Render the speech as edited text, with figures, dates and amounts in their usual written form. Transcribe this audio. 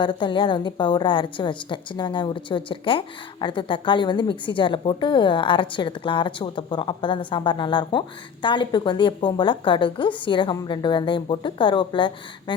வறுத்தோம் இல்லையா, அதை வந்து பவுடராக அரைச்சி வச்சுட்டேன். சின்ன வெங்காயம் உரித்து வச்சுருக்கேன். அடுத்து தக்காளி வந்து மிக்சி ஜாரில் போட்டு அரைச்சி எடுத்துக்கலாம். அரைச்சி ஊற்ற போகிறோம். அப்போ தான் அந்த சாம்பார் நல்லாயிருக்கும். தாளிப்புக்கு வந்து எப்பவும் போல் கடுகு, சீரகம், 2 வெந்தயம் போட்டு கருவேப்பிலை.